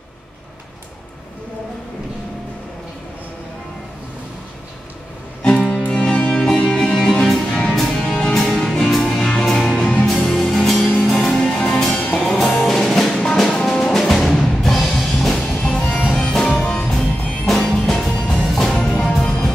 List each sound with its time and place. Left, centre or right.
5.4 s music: centre
12.0 s music: left
12.3 s music: centre
15.5 s music: left
16.2 s music: centre
18.5 s music: centre
18.8 s music: left